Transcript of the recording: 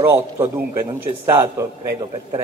Rotto, dunque non c'è stato, credo, per tre.